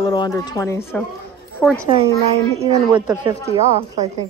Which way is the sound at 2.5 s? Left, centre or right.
Centre.